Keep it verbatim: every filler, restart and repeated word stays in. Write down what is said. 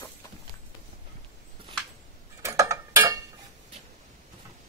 (no speech)